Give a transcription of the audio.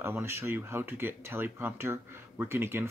I want to show you how to get Teleprompter working again.